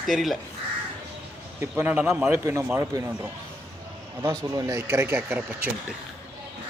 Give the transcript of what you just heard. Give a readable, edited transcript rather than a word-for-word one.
தெரியல. இப்போ என்னடான்னா மழை பெய்யணும் மழை பெய்யணுன்றோம். அதான் சொல்லுவோம் இல்லையா, இக்கரைக்கு அக்கறை பச்சைன்ட்டு.